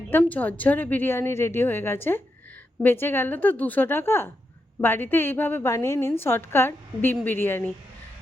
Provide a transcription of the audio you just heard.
একদম ঝরঝরে বিরিয়ানি রেডি হয়ে গেছে। বেঁচে গেল তো 200 টাকা। বাড়িতে এইভাবে বানিয়ে নিন শর্টকাট ডিম বিরিয়ানি।